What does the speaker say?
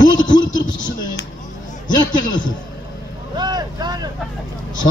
Bo'ldi, ko'rib turibsiz shuni. Yakka qilasiz.